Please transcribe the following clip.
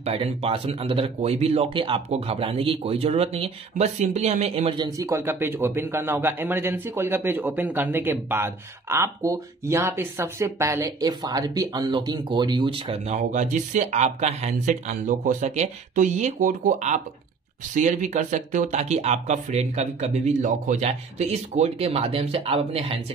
Pattern, password अंदर कोई भी लॉक है, आपको घबराने की कोई जरूरत नहीं है। बस सिंपली हमें इमरजेंसी कॉल का पेज ओपन करना होगा। इमरजेंसी कॉल का पेज ओपन करने के बाद आपको यहाँ पे सबसे पहले FRP unlocking code use करना होगा, जिससे आपका हैंडसेट अनलॉक हो सके। तो ये कोड को आप शेयर भी कर सकते हो ताकि आपका फ्रेंड का भी कभी भी लॉक हो जाए। तो इस कोड के माध्यम से आप अपने हैंडसेट